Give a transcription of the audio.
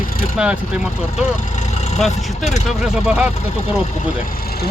15 мотор, то 24, то вже забагато на ту коробку буде.